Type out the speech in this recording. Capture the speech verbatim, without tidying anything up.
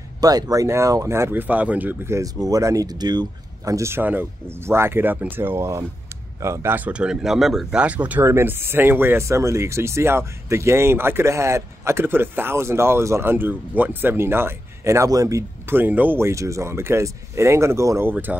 But right now, I'm happy with five hundred because with what I need to do, I'm just trying to rack it up until um, uh, basketball tournament. Now remember, basketball tournament is the same way as summer league. So you see how the game, I could have had, I could have put a thousand dollars on under one seventy-nine, and I wouldn't be putting no wagers on because it ain't gonna go in overtime.